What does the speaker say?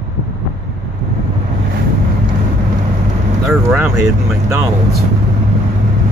There's where I'm heading, McDonald's.